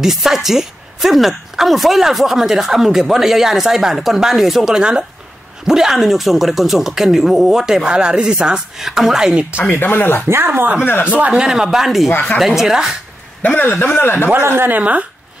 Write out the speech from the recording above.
Di sàcc fépp nag, amul fooy laal foo xamante ne amul ge. Boo ne yow yaa ne say bandi, kon bandi yooyu Sonko la ñu àndal. Bu dee ànduñu ak Sonko rek, kon Sonko kenn wootee à la résistance amul ay nit. Ami, dama ne la. Ñaar moo am. Soit nga ne ma bandi yi dañ ci rax. Dama ne la. Wala nga ne ma.